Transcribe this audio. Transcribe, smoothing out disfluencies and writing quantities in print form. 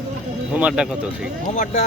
হোমারটা কত সেই? হোমারটা।